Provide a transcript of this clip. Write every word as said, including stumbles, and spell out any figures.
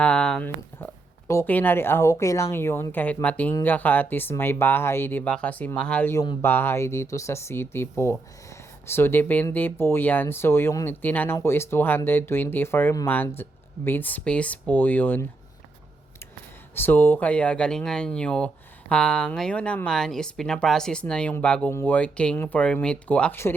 Um, okay na rin, ah, okay lang yun kahit matingga ka, at least may bahay, 'di ba? Kasi mahal yung bahay dito sa city po. So, depende po yan. So, yung tinanong ko is two hundred twenty per month, bed space po yun. So, kaya galingan nyo. Ah, ngayon naman is pinaprocess na yung bagong working permit ko. Actually,